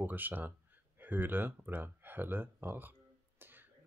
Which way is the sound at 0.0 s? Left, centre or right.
Right.